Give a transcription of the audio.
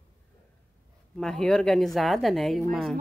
Uma reorganizada, né? E uma...